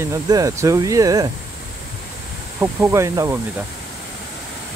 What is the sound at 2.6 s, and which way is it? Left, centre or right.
Speech, centre.